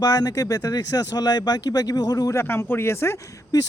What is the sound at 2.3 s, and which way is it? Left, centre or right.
Speech, left.